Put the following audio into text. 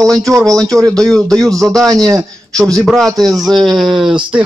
Волонтери дають задання, щоб зібрати з тих.